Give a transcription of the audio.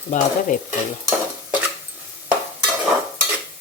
బాగా వేపుకుందాం.